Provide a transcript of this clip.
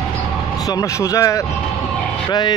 so আমরা সোজা প্রায়